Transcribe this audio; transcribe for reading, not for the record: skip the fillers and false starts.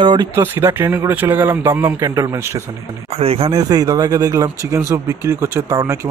আর অরিত্র সিধা ট্রেনে করে চলে গেলাম দমদম ক্যান্টনমেন্ট স্টেশনে। আর এখানে এসে এই দাদাকে দেখলাম চিকেন স্যুপ বিক্রি করছে, তাও নাকি।